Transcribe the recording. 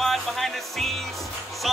Behind the scenes.